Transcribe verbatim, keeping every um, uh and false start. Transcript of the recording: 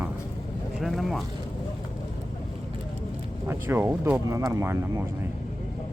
Вже нема. А чо, удобно, нормально, можна і.